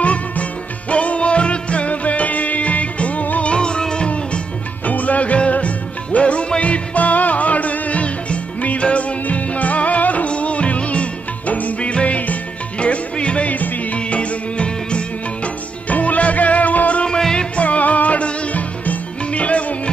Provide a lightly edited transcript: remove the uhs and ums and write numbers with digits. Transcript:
ஒவ்வொரு கதையை கூறும் உலக ஒருமைப்பாடு நிலவும் நாகூரில் உன்வினை என் வினை தீரும். உலக ஒருமைப்பாடு நிலவும்.